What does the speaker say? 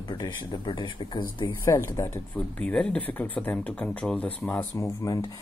The British, because they felt that it would be very difficult for them to control this mass movement.